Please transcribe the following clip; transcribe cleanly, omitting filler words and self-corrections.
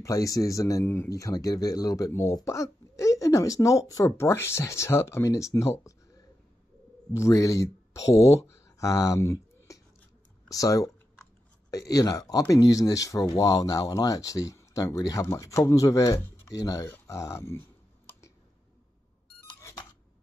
Places, and then you kind of give it a little bit more. But you know, it's not for a brush setup. I mean, it's not really poor. So, you know, I've been using this for a while now, and I actually don't really have much problems with it. You know,